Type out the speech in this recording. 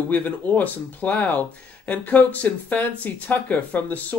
With an horse and plough, and coax and fancy tucker from the.